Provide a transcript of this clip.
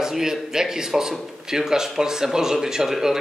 W jaki sposób piłkarz w Polsce może być